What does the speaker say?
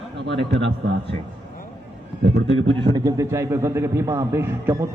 আবার একটা রাস্তা আছে, এরপর থেকে পজিশনে খেলতে চাইবে, ওখান থেকে ভীমা বেশ চমৎকার।